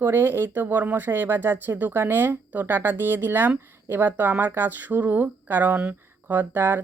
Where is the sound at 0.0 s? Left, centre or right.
Right.